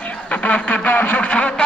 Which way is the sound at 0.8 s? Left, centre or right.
Left.